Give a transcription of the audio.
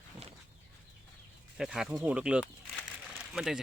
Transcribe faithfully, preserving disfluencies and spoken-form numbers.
ใส่ถาดหูๆเลิกๆมันจังสิ